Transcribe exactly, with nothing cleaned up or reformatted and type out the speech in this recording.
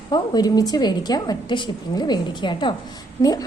അപ്പോൾ ഒരുമിച്ച് മേടിക്കുക, ഒറ്റ ഷിപ്പിങ്ങിൽ മേടിക്കുക കേട്ടോ. ഇനി.